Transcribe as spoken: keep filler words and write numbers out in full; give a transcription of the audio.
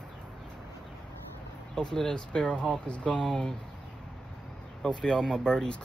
Hopefully that sparrowhawk is gone. Hopefully all my birdies